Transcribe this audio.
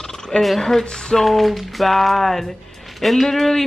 And it hurts so bad. It literally